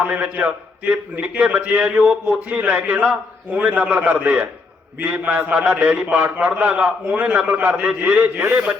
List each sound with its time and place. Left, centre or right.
0.0 s a man's voice: right